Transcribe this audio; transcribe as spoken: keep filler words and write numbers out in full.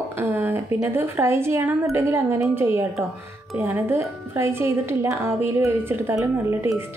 പിന്നെ അത് ഫ്രൈ ചെയ്യണമെന്നുണ്ടെങ്കിൽ അങ്ങനെയും ചെയ്യാം കേട്ടോ. ഞാനത് ഫ്രൈ ചെയ്തിട്ടില്ല, ആവിയിൽ വേവിച്ചെടുത്താലും നല്ല ടേസ്റ്റ്.